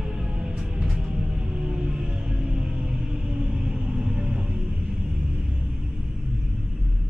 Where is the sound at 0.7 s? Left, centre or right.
Right.